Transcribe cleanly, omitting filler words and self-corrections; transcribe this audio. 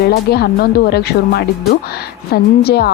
ಬೆಳಗ್ಗೆ 11:30ಗೆ ಶುರು ಮಾಡಿದ್ದು, ಸಂಜೆ.